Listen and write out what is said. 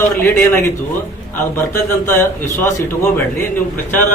ಅವ್ರ ಲೀಡ್ ಏನಾಗಿತ್ತು ಅದು ಬರ್ತದಂತ ವಿಶ್ವಾಸ ಇಟ್ಕೋಬೇಡ್ರಿ ನೀವು ಪ್ರಚಾರ.